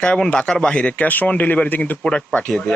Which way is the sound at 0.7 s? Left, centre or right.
Left.